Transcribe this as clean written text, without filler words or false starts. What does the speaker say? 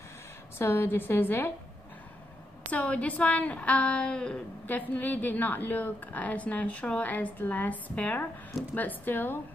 So this is it. So this one definitely did not look as natural as the last pair, but still.